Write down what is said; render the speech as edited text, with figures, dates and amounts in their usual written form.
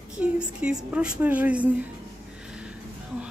Киевский из прошлой жизни.